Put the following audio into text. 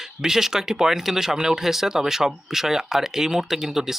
বিশেষ কয়েকটি পয়েন্ট কিন্তু সামনে উঠে এসেছে, তবে সব বিষয়ে আর এই মুহূর্তে কিন্তু।